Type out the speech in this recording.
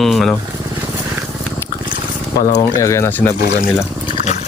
Ano, pangalawang area na sinabugan nila. Ayan.